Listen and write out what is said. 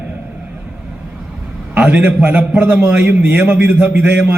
അതിനെ ഫലപ്രദമായും നിയമവിരുദ്ധ വിധേയമായി.